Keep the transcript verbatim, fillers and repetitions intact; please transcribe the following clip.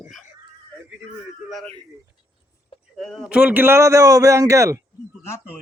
চুল কি লাড়া দেওয়া হবে আঙ্কেল?